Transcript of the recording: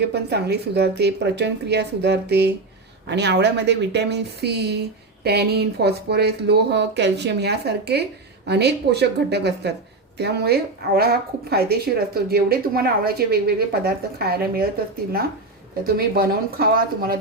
पण चांगली सुधारते, पचनक्रिया सुधारते आणि आवळ्यामध्ये vitamin C, tannin, phosphorus, लोह, कॅल्शियम यासारखे अनेक पोषक घटक असतात. त्यामुळे आवळा हा खूप फायदेशीर असतो. जेवढे तुम्हाला आवळ्याचे वेगवेगळे पदार्थ खायला मिळत असतील ना, तर तुम्ही बनवून खावा. तुम्हाला.